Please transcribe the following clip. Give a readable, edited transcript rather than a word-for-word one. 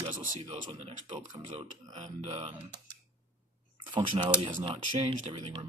You guys will see those when the next build comes out. And the functionality has not changed. Everything remains.